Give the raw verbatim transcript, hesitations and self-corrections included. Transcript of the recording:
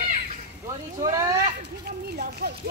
डोरी छोड़।